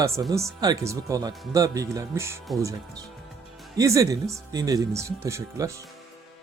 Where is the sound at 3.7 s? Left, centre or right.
Centre.